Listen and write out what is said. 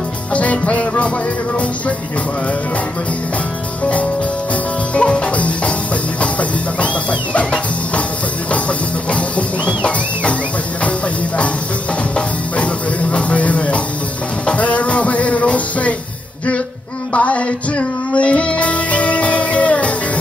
I said, baby, baby, don't say goodbye to me. Baby, baby, baby, baby, baby, baby, baby, baby, baby, baby, baby, baby, baby, don't say goodbye to me.